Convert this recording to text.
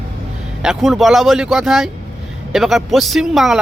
এখন বলা বলি কথায় এবার পশ্চিম বাংলা।